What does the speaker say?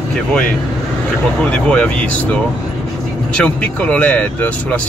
Che qualcuno di voi ha visto, c'è un piccolo LED sulla